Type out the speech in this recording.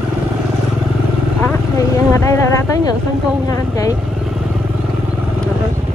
Đó, thì đây là ra tới nhựa Sơn Chu nha anh chị. Đó.